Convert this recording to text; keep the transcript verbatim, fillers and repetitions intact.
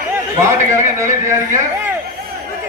மாட்டுக்காரங்க இந்த வேலையை செய்யாதீங்க.